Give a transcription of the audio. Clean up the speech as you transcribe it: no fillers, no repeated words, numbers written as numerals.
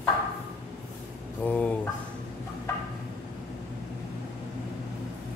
Oh.